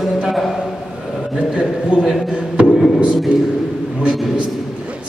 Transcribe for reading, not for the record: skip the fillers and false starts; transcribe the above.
Не те поле прояву своїх можливостей.